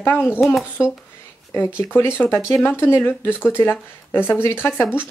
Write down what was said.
Pas un gros morceau qui est collé sur le papier, maintenez-le de ce côté-là. Ça vous évitera que ça bouge.